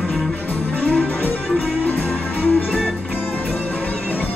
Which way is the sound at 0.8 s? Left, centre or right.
Left.